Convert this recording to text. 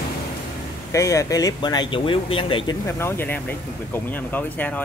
Cái clip bữa nay chủ yếu cái vấn đề chính phép nói cho anh em để mình cùng nhau mình coi cái xe thôi.